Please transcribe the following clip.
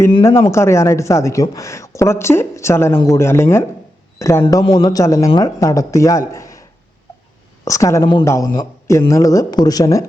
പിന്നെ നമുക്കറിയാനായിട്ട് സാധിക്കും, കുറച്ച് ചലനം കൂടി അല്ലെങ്കിൽ രണ്ടോ മൂന്നോ ചലനങ്ങൾ നടത്തിയാൽ സ്ഖലനമുണ്ടാവുന്നു എന്നുള്ളത് പുരുഷന്.